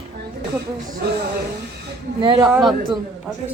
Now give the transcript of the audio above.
Arkadaşım. Nereye atlattın?